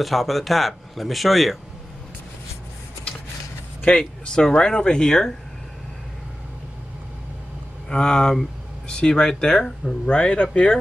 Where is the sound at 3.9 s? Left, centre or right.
Centre.